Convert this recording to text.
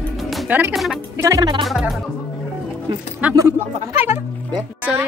Sorry.